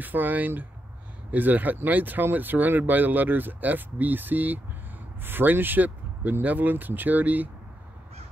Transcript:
Find is a knight's helmet surrounded by the letters FBC, Friendship, Benevolence, and Charity.